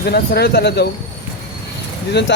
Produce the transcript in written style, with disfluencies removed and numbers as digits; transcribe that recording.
तिथून सरळ चालत जाऊ. तिथून.